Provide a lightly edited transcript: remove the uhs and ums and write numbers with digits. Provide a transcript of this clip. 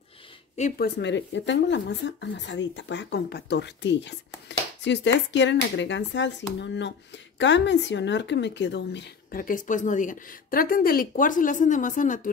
Y pues miren, ya tengo la masa amasadita para con tortillas. Si ustedes quieren agregan sal, si no, no. Cabe mencionar que me quedó, miren, para que después no digan. Traten de licuar si la hacen de masa natural.